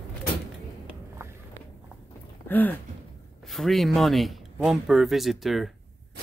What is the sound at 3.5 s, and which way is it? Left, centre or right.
Speech, centre.